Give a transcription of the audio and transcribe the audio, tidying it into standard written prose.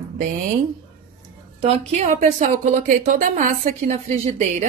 Bem. Então aqui, ó, pessoal, eu coloquei toda a massa aqui na frigideira.